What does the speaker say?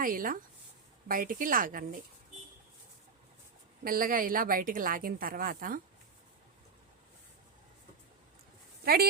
ఇలా బయటికి లాగండి. మెల్లగా ఇలా బయటికి లాగిన తర్వాత రెడీ.